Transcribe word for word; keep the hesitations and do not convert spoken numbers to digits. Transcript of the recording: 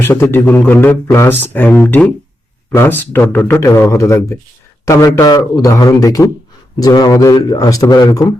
সাথে ডি গুণ করলে plus M D plus dot dot dot এভাবে হতে থাকবে। তো আমরা একটা উদাহরণ দেখি, যেমন আমাদের আসতে পারে এরকম।